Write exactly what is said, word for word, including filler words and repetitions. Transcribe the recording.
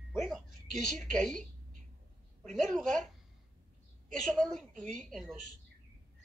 Bueno, quiere decir que ahí, en primer lugar, eso no lo incluí en los.